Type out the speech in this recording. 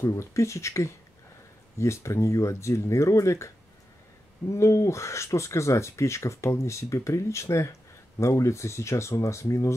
Такой вот печечкой. Есть про нее отдельный ролик. Ну, что сказать, печка вполне себе приличная. На улице сейчас у нас минус.